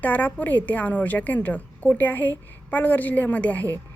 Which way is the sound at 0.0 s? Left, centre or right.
Left.